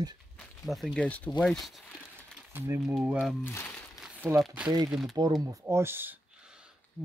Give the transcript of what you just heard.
Nothing goes to waste. And then we'll fill up a bag in the bottom with ice.